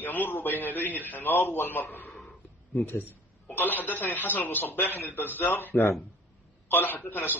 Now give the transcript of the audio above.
يمر بين يديه الحمار والمرأة. ممتاز. وقال حدثني الحسن بن صباح البزار. نعم. قال حدثنا.